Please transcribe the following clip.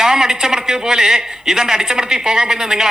അടിച്ചമർത്തിയതുപോലെ ഇതണ്ട് അടിച്ചമർത്തി പോകാമെന്ന് നിങ്ങൾ.